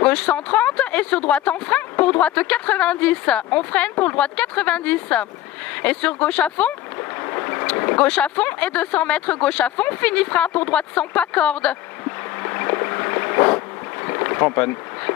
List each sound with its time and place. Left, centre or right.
0.0 s speech: left
7.0 s speech: left
12.4 s a sound: left
14.0 s boat: left